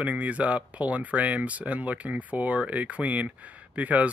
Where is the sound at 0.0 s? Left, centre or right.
Right.